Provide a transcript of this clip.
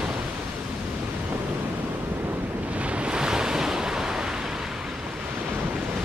(no speech)